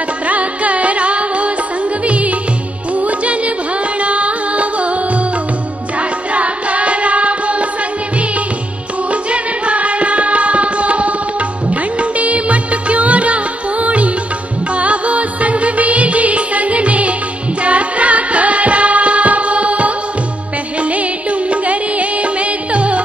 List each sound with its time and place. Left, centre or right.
0.3 s music: right
6.3 s singing: right
9.1 s music: right
11.7 s music of bollywood: right
14.8 s music: right